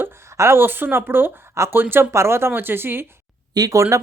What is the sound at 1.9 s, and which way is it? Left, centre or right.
Speech, right.